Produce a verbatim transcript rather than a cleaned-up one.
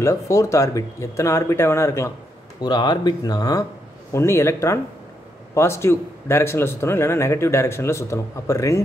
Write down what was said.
Fourth orbit, எத்தனை ஆர்பிட்டாக வேணால் இருக்கலாம். ஒரு ஆர்பிட்னா ஒன்று எலக்ட்ரான் பாசிட்டிவ் டைரக்ஷனில் சுற்றணும், இல்லைன்னா நெகட்டிவ் டைரக்ஷனில் சுற்றணும். அப்போ ரெண்டு.